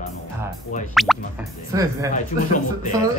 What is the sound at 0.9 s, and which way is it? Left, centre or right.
Speech, centre.